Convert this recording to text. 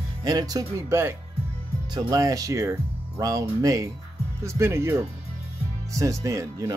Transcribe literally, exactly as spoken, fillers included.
And it took me back to last year, around May. It's been a year since then, you know.